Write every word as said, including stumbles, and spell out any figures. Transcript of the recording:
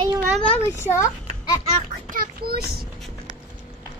You remember we saw an octopus?